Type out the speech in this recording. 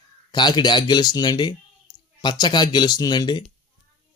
కాకి డ్యాగ్ గెలుస్తుందండి, పచ్చ కాకి గెలుస్తుందండి.